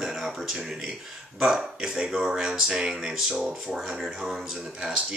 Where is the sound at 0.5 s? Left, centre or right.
Centre.